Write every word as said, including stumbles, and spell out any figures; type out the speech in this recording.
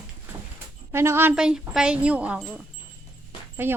ไปน้องออนไปไปอยู่ออก ไป